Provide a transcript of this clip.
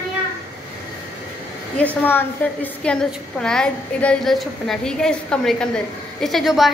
ये सामान इसके अंदर छुपना है, इधर इधर छुपना है, ठीक है, इस कमरे के अंदर। इससे जो बाहर।